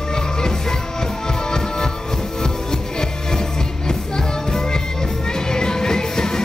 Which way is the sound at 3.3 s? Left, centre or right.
Left.